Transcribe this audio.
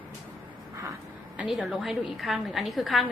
ค่ะ อันนี้เดี๋ยวลงให้ดูอีกข้างหนึ่ง อันนี้คือข้าง